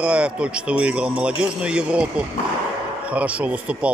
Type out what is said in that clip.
Только что выиграл молодежную Европу. Хорошо выступал.